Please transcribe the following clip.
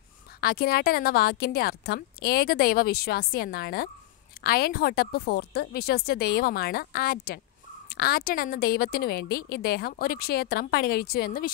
അഖിനാട്ടൻ എന്ന വാക്കിന്റെ അർത്ഥം ഏകദൈവ വിശ്വാസി എന്നാണ്. അയൺ ഹോട്ടപ്പ് ഫോർത്ത് വിശ്വസിച്ച ദൈവമാണ് ആറ്റൺ. ആറ്റൺ എന്ന ദൈവത്തിനു വേണ്ടി ഇദ്ദേഹം ഒരു ക്ഷേത്രം പണികഴിച്ചു എന്ന്.